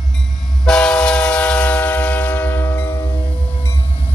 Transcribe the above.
(no speech)